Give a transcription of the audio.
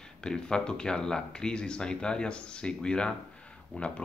Per il fatto che alla crisi sanitaria seguirà una